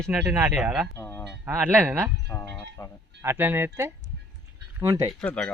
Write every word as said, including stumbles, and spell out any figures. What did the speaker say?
వేసినట్టు నాటేయాలా? ఆ, ఆ, అట్లనేనా? ఆ, అట్లానే. అట్లనే వేస్తే ఉంటాయి. పెద్దగా.